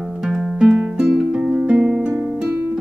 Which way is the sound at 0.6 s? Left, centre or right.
Centre.